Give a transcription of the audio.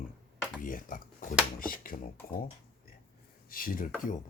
위에 딱 고정을 시켜 놓고 실을 끼워.